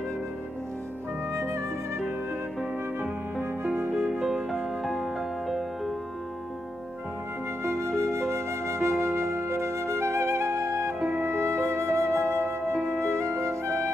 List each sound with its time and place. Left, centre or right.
1.3 s music: right
4.1 s music: centre
7.6 s flute: right
11.1 s music: right
12.4 s music: centre
13.2 s music: right